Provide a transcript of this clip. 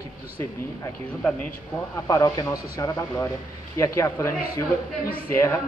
Equipe do CEBI, aqui juntamente com a paróquia Nossa Senhora da Glória. E aqui a Afrânio Silva encerra.